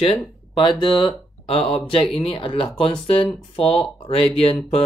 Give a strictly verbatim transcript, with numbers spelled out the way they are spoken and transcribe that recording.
Pada uh, objek ini adalah constant four radian per.